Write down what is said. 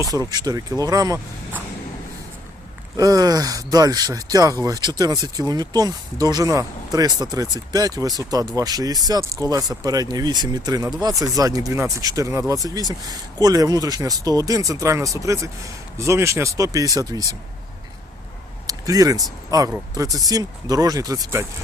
144 кг. Далі тягове 14 кН, довжина 335, висота 2,60, колеса переднє 8,3 на 20, задні 12,4 на 28, колія внутрішня 101, центральна 130, зовнішня 158. Кліренс агро 37, дорожній 35.